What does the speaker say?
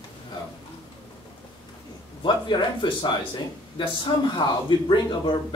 What we are emphasizing, that somehow we bring our